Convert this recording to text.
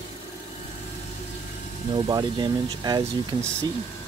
No body damage, as you can see.